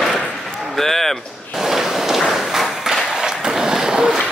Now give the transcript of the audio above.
Damn.